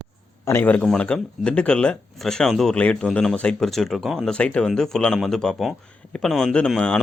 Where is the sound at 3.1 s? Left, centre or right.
Centre.